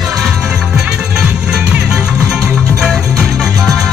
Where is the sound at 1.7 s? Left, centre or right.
Centre.